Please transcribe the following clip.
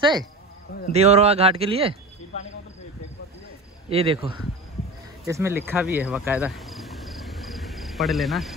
से देवरवा घाट के लिए। ये देखो इसमें लिखा भी है बाकायदा, पढ़ लेना।